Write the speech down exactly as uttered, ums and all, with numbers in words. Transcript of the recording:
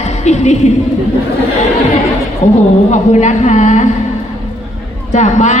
โอ้โห ขอบคุณนะคะ จากบ้าน